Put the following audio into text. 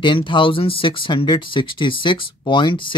10,666.6।